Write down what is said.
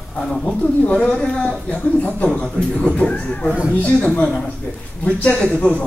本当に我々が役に立ったのかということをですね、これもう20年前の話で、ぶっちゃけてどうぞ。